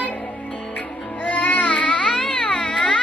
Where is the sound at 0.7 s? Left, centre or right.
Left.